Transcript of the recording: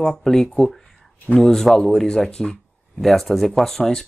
Eu aplico nos valores aqui destas equações.